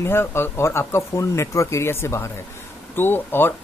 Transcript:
है और आपका phone network area से बाहर है तो और।